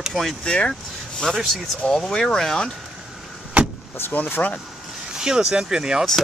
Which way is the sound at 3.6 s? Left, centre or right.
Right.